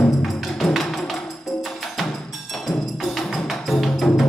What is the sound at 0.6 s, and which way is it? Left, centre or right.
Music, centre.